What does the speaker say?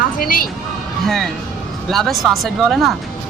আছে নেই? হ্যাঁ, লাভ S first sight বলে না।